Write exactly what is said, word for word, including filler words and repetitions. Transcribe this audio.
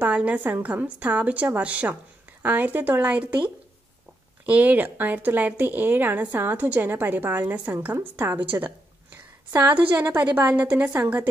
പാലന സംഘം സ്ഥാപിച്ച വർഷം ആയിരത്തി തൊള്ളായിരത്തി ഏഴ്. ആയിരത്തി തൊള്ളായിരത്തി ഏഴാണ് സാധുജന പരിപാലന സംഘം സ്ഥാപിച്ചത്. സാധുജന പരിപാലനത്തിന്റെ സംഘത്തിന്റെ.